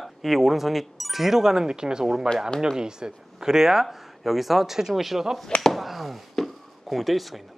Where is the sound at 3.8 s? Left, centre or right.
Centre.